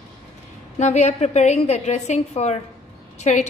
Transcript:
Now we are preparing the dressing for cherry.